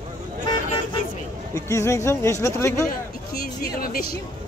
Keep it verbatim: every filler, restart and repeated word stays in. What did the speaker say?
Ikki yuz ming. Ikki yuz ming so'm. Necha litrlik bu? Ikki yuz yigirma besh.